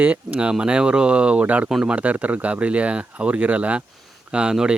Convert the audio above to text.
ಮನೆಯವರು ಓಡಾಡ್ಕೊಂಡು ಮಾಡ್ತಾ ಇರ್ತಾರೆ, ಗಾಬರಿಲಿ ಅವ್ರಿಗಿರಲ್ಲ. ನೋಡಿ.